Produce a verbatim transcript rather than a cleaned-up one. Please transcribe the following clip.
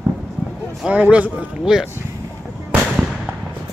I don't know what else. It's lit.